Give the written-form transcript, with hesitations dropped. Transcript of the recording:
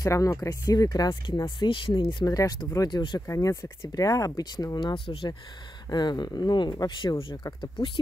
Все равно красивые краски, насыщенные, несмотря что вроде уже конец октября, обычно у нас уже, ну, вообще уже как-то.